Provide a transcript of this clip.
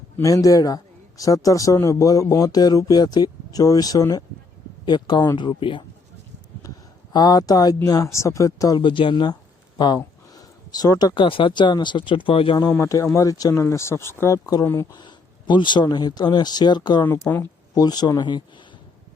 મેંદરડા 1772 રૂપિયાથી 2451 રૂપિયા. આ હતા આજના સફેદ તલ બજારના ભાવ. 100% સાચા અને સચોટ ભાવ જાણવા માટે અમારી ચેનલને સબસ્ક્રાઈબ કરવાનું ભૂલશો નહીં અને શેર કરવાનું પણ ભૂલશો નહીં.